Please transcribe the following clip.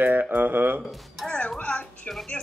É, aham. É, eu acho, eu não tenho.